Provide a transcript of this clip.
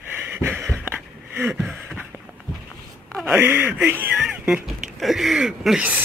Please.